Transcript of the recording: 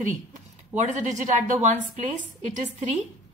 3. What is the digit at the ones place? It is 3.